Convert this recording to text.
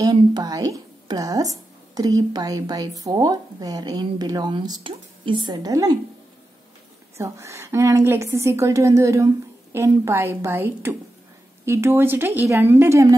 N pi plus 3 pi by 4, where n belongs to Z, അല്ലേ? So അങ്ങനെയാണെങ്കിൽ X is equal to എന്ത് വരും? N pi by two. ഈ to വെച്ചിട്ട് ഈ രണ്ട് ടേമിനെ.